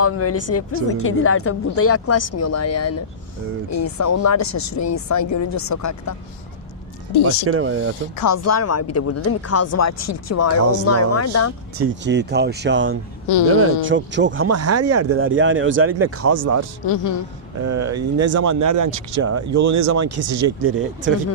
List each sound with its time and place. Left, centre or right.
0.0 s speech: left
7.4 s speech: right
8.1 s speech: left
11.8 s speech: right
13.2 s speech: left
13.6 s speech: right
16.8 s a man's voice: left
17.6 s speech: right